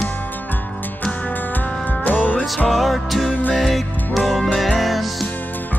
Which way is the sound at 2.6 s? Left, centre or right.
Centre.